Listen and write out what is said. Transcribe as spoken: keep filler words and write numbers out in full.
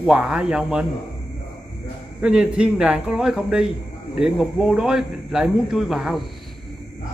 Họa vào mình. Cái như thiên đàng có lối không đi, địa ngục vô lối lại muốn chui vào.